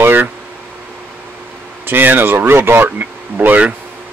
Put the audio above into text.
Blue. 10 is a real dark blue.